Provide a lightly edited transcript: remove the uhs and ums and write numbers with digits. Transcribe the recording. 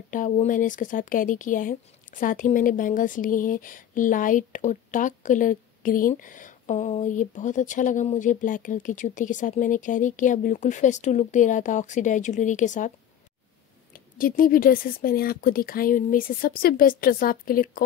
वो मैंने इसके साथ कैरी किया है। साथ ही मैंने बैंगल्स लिए हैं लाइट और dark colour green, और ये बहुत अच्छा लगा मुझे। ब्लैक कलर की जूती के साथ मैंने कैरी किया, बिल्कुल फेस्टिव लुक दे रहा था ऑक्सीडाइज ज्वेलरी के साथ। जितनी भी ड्रेसेस मैंने आपको दिखाई उनमें से सबसे बेस्ट ड्रेस आपके लिए।